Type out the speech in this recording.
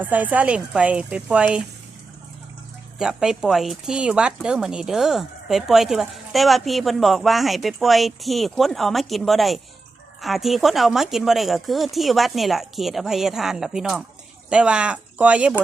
ใส่ซาเล้งไปปล่อย จะไปปล่อยที่วัดเด้อมื้อนี้เด้อไปปล่อยที่วัดแต่ว่าพี่เพิ่นบอกว่าให้ไปปล่อยที่คนเอามากินบ่ได้ ที่คนเอามากินบ่ได้ก็คือที่วัดนี่แหละเขตอภัยทานล่ะพี่น้อง แต่ว่ากอยายบ